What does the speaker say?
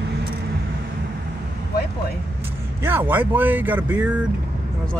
White boy. Yeah, white boy, got a beard. I was like,